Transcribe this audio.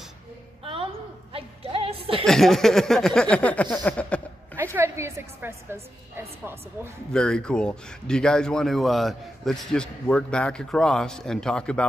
I guess. I try to be as expressive as possible. Very cool. Do you guys want to, let's just work back across and talk about